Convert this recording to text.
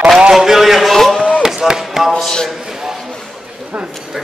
To byl jeho zlatý pávosek.